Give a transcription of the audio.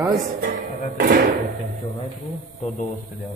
Gaz. Avea trebuit potențiometru, tot 200 de.